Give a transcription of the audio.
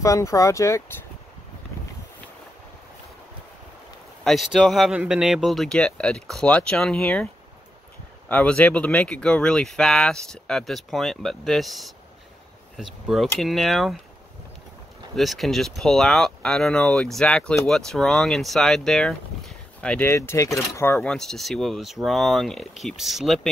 Fun project. I still haven't been able to get a clutch on here. I was able to make it go really fast at this point, but this has broken now. This can just pull out. I don't know exactly what's wrong inside there. I did take it apart once to see what was wrong. It keeps slipping.